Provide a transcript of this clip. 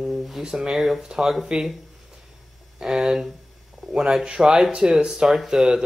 Do some aerial photography, and when I tried to start the